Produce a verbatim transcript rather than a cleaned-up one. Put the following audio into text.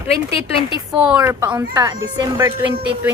twenty twenty-four paunta, December twenty twenty-four.